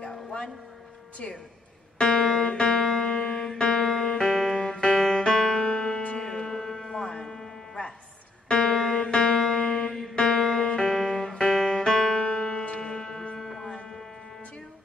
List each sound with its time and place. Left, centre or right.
1.2 s a woman's voice: left
2.0 s music: centre
12.2 s music: left; by 13.7 s centre